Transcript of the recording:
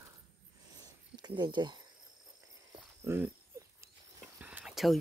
근데 이제 저.